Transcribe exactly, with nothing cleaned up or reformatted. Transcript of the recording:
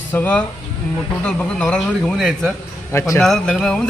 सगळं टोटल फक्त नवरा नवरी घेऊन यायचं. अच्छा. पन्नास हजार लग्न होऊन.